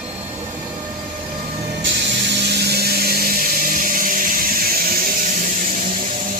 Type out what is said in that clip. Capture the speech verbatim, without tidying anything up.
(no speech)